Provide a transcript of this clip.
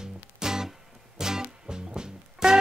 (no speech)